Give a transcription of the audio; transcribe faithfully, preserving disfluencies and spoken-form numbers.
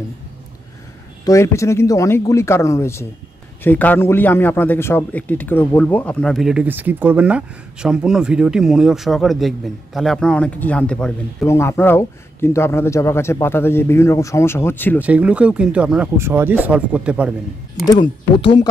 তো এর পেছনে কিন্তু অনেকগুলি কারণ রয়েছে, সেই কারণগুলি আমি আপনাদেরকে সব একটি একটি করে বলবো। আপনারা ভিডিওটিকে স্কিপ করবেন না, সম্পূর্ণ ভিডিওটি মনোযোগ সহকারে দেখবেন, তাহলে আপনারা অনেক কিছু জানতে পারবেন এবং আপনারাও কিন্তু আপনাদের জবা গাছের পাতাতে যে বিভিন্ন রকম সমস্যা হচ্ছিল সেইগুলোকেও কিন্তু আপনারা খুব সহজেই সলভ করতে পারবেন। দেখুন, প্রথম।